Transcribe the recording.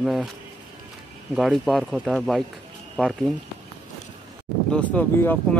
में गाड़ी पार्क होता है, बाइक पार्किंग। दोस्तों अभी आपको मैं